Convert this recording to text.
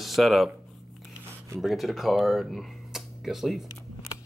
Setup and bring it to the car and I guess leave.